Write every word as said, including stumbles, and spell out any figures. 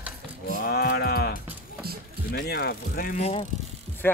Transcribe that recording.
Voilà. De manière à vraiment faire